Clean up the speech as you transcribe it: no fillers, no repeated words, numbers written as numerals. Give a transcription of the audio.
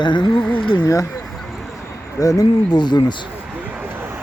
Beni mi buldun ya? Beni mi buldunuz?